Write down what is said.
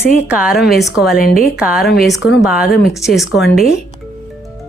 కారం వేసుకోవాలండి. కారం వేసుకుని బాగా మిక్స్ చేసుకోండి.